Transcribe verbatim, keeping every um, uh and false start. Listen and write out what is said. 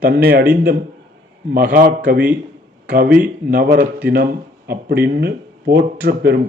தன்னை அடைந்த மகாகவி, கவி நவரத்தினம் அப்படின்னு போற்ற பெறும்.